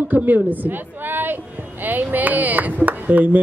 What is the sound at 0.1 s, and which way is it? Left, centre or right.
Speech, right.